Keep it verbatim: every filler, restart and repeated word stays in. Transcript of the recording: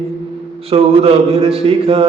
সৌরভের শিখা।